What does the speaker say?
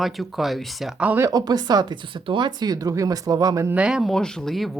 Матюкаюся, але описати цю ситуацію другими словами неможливо.